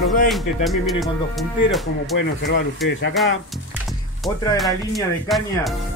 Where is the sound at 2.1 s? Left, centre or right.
Left.